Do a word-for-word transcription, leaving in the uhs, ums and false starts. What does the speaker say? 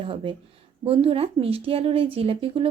হবে। বন্ধুরা, মিষ্টি আলুর এই জিলাপিগুলো।